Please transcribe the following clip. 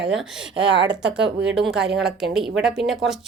അടുത്തൊക്കെ വീടും കാര്യങ്ങളൊക്കെ ഉണ്ട്. ഇവിടെ പിന്നെ കുറച്ച്.